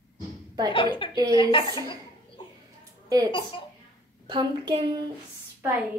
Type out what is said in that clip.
But it's pumpkin spice.